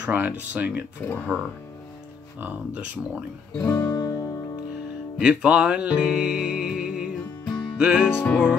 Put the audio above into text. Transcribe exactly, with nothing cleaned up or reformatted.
Try to sing it for her um, this morning. If I leave this world.